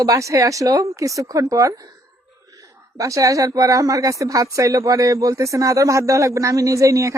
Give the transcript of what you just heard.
বাসায় আসলো কিছুক্ষণ পর। বাসায় আসার পর আমার কাছে ভাত চাইলো, পরে বলতেছে না তোর ভাত দেওয়া লাগবে না, আমি নিজেই নিয়ে।